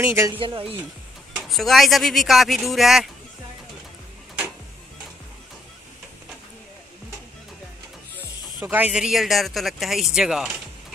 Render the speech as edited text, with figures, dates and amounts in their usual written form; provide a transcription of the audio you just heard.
नहीं, जल्दी चलो भाई। सो गाइस अभी भी काफी दूर है। So guys real डर तो लगता है इस जगह।